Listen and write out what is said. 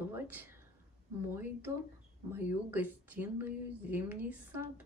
Мой дом, мою гостиную, зимний сад.